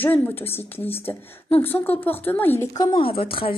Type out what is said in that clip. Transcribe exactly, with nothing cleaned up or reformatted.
Jeune motocycliste. Donc son comportement, il est comment à votre avis?